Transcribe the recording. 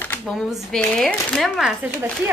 Vamos ver, né, Márcia? Ajuda a tia?